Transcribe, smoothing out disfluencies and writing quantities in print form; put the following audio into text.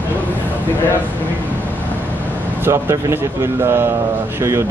So after finish, it will show you.